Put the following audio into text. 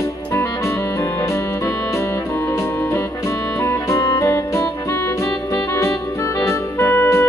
(no speech)